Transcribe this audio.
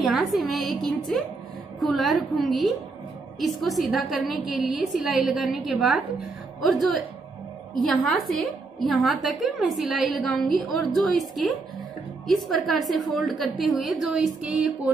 यहाँ से मैं 1 इंच खुला रखूंगी इसको सीधा करने के लिए सिलाई लगाने के बाद, और जो यहाँ से यहाँ तक मैं सिलाई लगाऊंगी और जो इसके इस प्रकार से फोल्ड करते हुए जो इसके ये